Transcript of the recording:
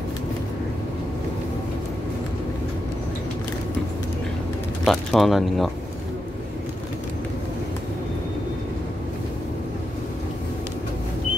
Ducts are landing up.